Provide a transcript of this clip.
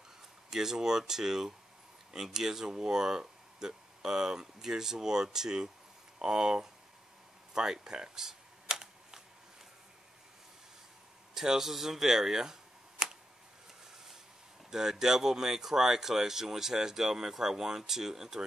Gears of War 2, and Gears of War 2 all fight packs. Tales of Zephyria, the Devil May Cry collection, which has Devil May Cry 1, 2, and 3.